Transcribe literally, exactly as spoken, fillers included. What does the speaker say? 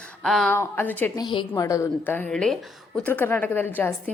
ಅದ್ರ ಚಟ್ನಿ ಹೇಗೆ ಮಾಡೋದು ಅಂತ ಹೇಳಿ. ಉತ್ತರ ಕರ್ನಾಟಕದಲ್ಲಿ ಜಾಸ್ತಿ.